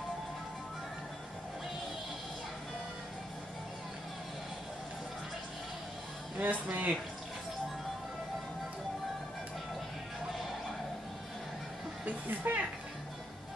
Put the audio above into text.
You missed me. He's back.